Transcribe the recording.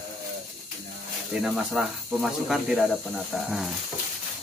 Tina masalah pemasukan tidak ada penataan. Nah.